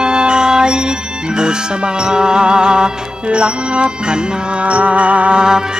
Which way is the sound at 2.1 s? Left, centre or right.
Right.